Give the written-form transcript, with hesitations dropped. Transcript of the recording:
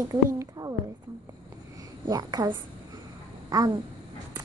Green color or something. Yeah, 'cause.